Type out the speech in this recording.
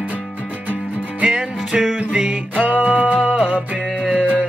Into the abyss.